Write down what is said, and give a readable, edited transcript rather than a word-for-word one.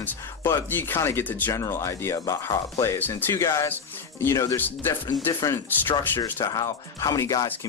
But you kind of get the general idea about how it plays. And two guys, you know, there's different structures to how many guys can